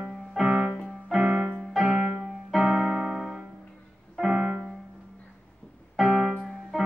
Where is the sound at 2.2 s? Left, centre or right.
Centre.